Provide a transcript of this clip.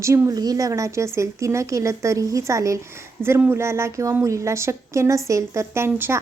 जी मुलगी लग्नाची असेल तिनं केलं तरीही चालेल. जर मुलाला किंवा मुलीला शक्य नसेल तर त्यांच्या.